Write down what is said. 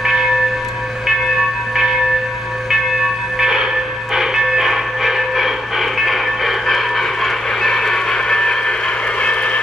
(no speech)